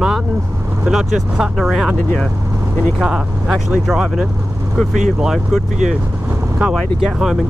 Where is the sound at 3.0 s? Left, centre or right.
Centre.